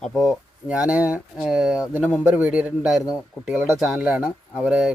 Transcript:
അപ്പോൾ ഞാൻ ഇതിന് മുമ്പൊരു വീഡിയോ ഇട്ടിട്ടുണ്ടായിരുന്നു. കുട്ടികളുടെ ചാനലാണ്. അവരെ.